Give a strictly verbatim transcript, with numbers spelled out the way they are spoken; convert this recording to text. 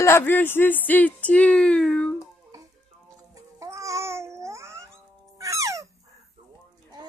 Love your sissy too.